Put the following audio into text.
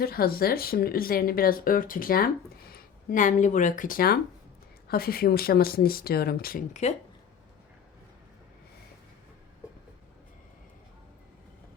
Hazır. Şimdi üzerini biraz örteceğim. Nemli bırakacağım. Hafif yumuşamasını istiyorum çünkü.